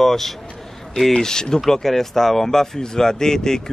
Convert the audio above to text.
és dupla keresztál van befűzve, DT.